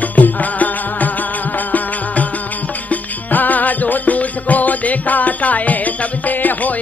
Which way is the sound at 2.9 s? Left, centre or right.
Left.